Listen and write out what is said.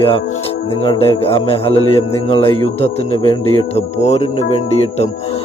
നിങ്ങളുടെ ആമേ ഹല്ലേലൂയ, നിങ്ങളെ യുദ്ധത്തിന് വേണ്ടിയിട്ടും പോരിന് വേണ്ടിയിട്ടും.